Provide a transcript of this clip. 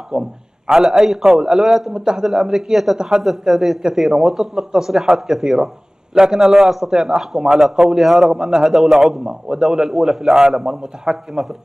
أحكم على أي قول. الولايات المتحدة الأمريكية تتحدث كثيرا وتطلق تصريحات كثيرة، لكن أنا لا أستطيع أن أحكم على قولها رغم أنها دولة عظمى ودولة الأولى في العالم والمتحكمة في.